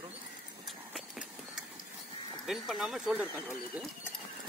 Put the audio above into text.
Bend பண்ணாமல் shoulder control இது.